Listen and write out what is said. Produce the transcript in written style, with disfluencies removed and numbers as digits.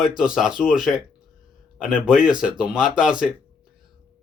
હોય તો સાસુ હશે અને ભાઈ હશે તો માતા હશે.